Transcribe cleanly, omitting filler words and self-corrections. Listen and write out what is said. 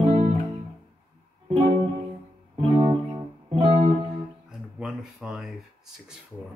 And 1 5 6 4.